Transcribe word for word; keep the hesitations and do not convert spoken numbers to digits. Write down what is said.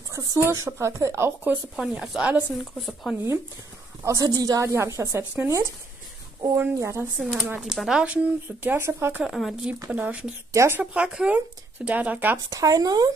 Frisur-Schabracke, auch Größe Pony. Also alles in Größe Pony. Außer die da, die habe ich ja selbst genäht. Und ja, das sind einmal die Bandagen zu der Schabracke, einmal die Bandagen zu der Schabracke. Zu der, da gab es keine.